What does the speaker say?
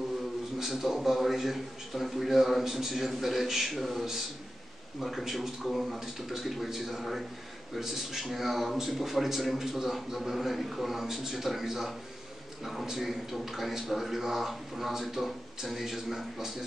Jsme se to obávali, že to nepůjde, ale myslím si, že Bedeč s Markem Čelůstkou na té stoperské dvojici zahrali velice slušně a musím pochválit celé mužstvo za bojovný výkon a myslím si, že ta remíza na konci toho utkání je spravedlivá. Pro nás je to cenný, že jsme vlastně